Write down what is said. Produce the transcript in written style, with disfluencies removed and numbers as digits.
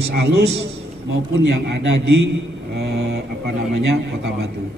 Alus maupun yang ada di Kota Batu.